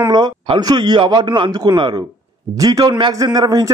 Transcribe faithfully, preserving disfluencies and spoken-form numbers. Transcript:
అన్షు ఈ అవార్డును అందుకున్నారు. జీటౌన్ మ్యాగజైన్ నిర్వహించిన.